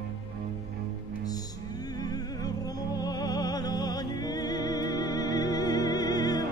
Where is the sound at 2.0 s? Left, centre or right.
Centre.